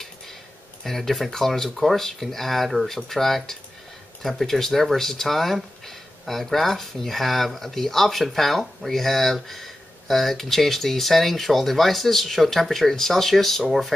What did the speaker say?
And different colors, of course. You can add or subtract temperatures there versus time graph. And you have the option panel where you have you can change the settings, show all devices, show temperature in Celsius or